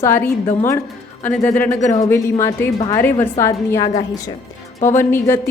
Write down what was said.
નવસારી, દમણ અને દાદરાનગર હવેલી માટે ભારે વરસાદની આગાહી છે. પવનની ગતિ.